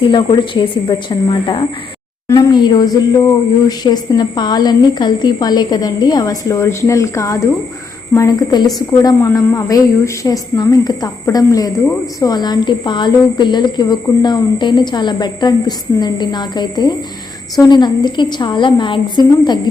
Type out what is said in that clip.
కూడా చేసి ఇవ్వచ్చు అనమాట. మనం ఈ రోజుల్లో యూజ్ చేస్తున్న పాలన్నీ కల్తీ పాలే కదండి, అవి అసలు ఒరిజినల్ కాదు. మనకు తెలుసు కూడా, మనం అవే యూజ్ చేస్తున్నాము, ఇంకా తప్పడం లేదు. సో అలాంటి పాలు పిల్లలకి ఇవ్వకుండా ఉంటేనే చాలా బెటర్ అనిపిస్తుందండి నాకైతే. సో నేను అందుకే చాలా మ్యాక్సిమం.